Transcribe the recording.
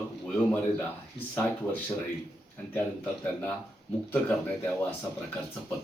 वयोमर्यादा ही 60 वर्ष राहील आणि त्यानंतर त्यांना मुक्त करण्यात यावं असा प्रकारचं पत्र.